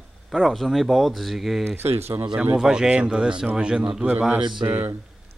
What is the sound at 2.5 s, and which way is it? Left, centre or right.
Speech, centre.